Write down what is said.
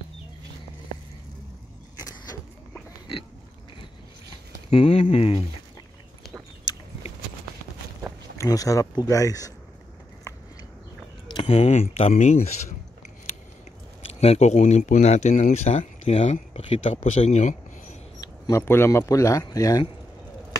Ang sarap po guys. Tamis. Kukunin po natin ang isa. Ayan, pakita ko po sa inyo. Mapula-mapula. Ayan.